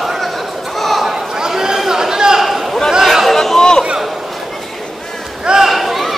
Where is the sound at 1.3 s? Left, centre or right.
Right.